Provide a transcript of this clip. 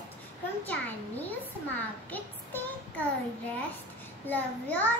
From Chinese markets, take a rest. Love your